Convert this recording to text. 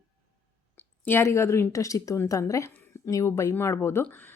ಯಾರಿಗಾದರೂ ಇಂಟ್ರೆಸ್ಟ್ ಇತ್ತು ಅಂತಂದರೆ ನೀವು ಬೈ ಮಾಡ್ಬೋದು.